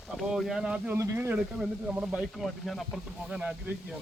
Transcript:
അപ്പോൾ ഞാൻ ആദ്യം ഒന്ന് വീഡിയോ എടുക്കാം, എന്നിട്ട് നമ്മുടെ ബൈക്ക് മാറ്റി ഞാൻ അപ്പുറത്ത് പോകാൻ ആഗ്രഹിക്കുകയാണ്.